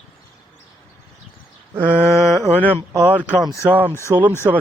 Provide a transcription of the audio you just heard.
Önüm, arkam, sağım, solum.